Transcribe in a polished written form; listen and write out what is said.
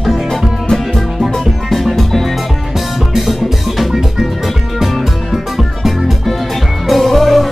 (no speech)